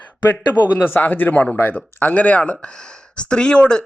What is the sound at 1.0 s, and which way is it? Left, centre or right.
A man's voice, left.